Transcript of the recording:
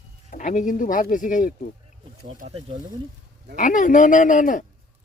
আমি কিন্তু ভাত বেশি খাই একটু। জল পাতায় জল দেবো নি? না না না না না।